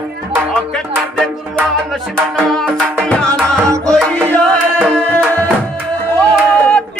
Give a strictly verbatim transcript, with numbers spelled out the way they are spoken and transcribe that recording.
आखे कर दे गुरुआ लक्ष्मणा सिद्धियां ना कोई।